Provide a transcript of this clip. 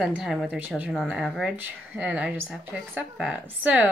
Spend time with their children on average, and I just have to accept that. So